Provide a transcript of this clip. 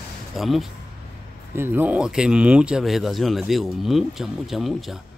¿Estamos? No, aquí hay mucha vegetación, les digo, mucha, mucha, mucha.